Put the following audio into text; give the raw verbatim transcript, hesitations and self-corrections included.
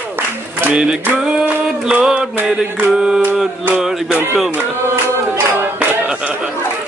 May the good Lord, may the good Lord. Ik ben aan het filmen.